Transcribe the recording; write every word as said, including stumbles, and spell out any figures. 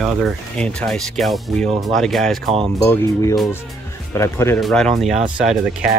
Other anti-scalp wheel. A lot of guys call them bogey wheels, but I put it right on the outside of the cab.